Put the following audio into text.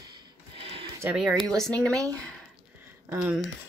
Debbie, are you listening to me?